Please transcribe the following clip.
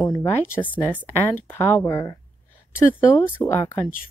Own righteousness and power. To those who are